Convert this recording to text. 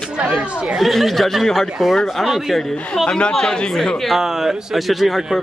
You're judging me hardcore? I don't even care, dude. I'm not judging you. Are you judging me hardcore?